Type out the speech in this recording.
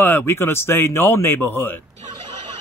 We're gonna stay in your neighborhood.